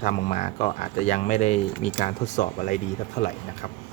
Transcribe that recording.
ทำออกมาก็อาจจะยังไม่ได้มีการทดสอบอะไรดีสักเท่าไหร่นะครับ